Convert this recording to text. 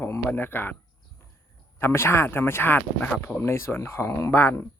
ผมบรรยากาศ ธรรมชาติธรรมชาตินะครับ ผมในส่วนของบ้าน